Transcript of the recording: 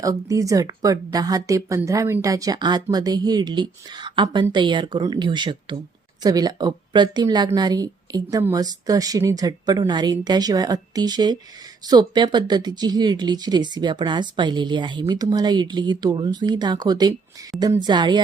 अगदी झटपट 10 ते 15 मिनिटाच्या आतमध्ये ही इडली आपण तयार करून घेऊ शकतो. चवीला अप्रतिम लागणारी, एकदम मस्त अशी झटपट होणारी, त्याशिवाय अतिशय सोप्या पद्धतीची ही इडलीची रेसिपी आपण आज पाहिलेली आहे. मी तुम्हाला इडली ही तोडूनही दाखवते. एकदम जाळी.